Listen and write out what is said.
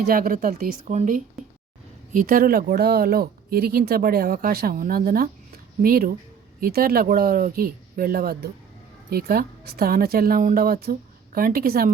జాగ్రత్తలు తీసుకోండి. ఇతరుల గొడవలో ఇరికించబడే అవకాశం ఉన్నందున మీరు ఇతరుల గొడవలోకి వెళ్ళవద్దు. ఇక స్థానచలనం ఉండవచ్చు. కంటికి.